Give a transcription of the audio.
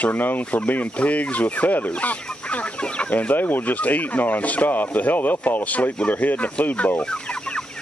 Are known for being pigs with feathers, and they will just eat non-stop. The hell, they'll fall asleep with their head in a food bowl.